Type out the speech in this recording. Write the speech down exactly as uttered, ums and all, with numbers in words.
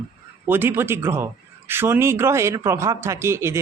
অধিপতি গ্রহ শনি গ্রহের প্রভাব থাকে এদের।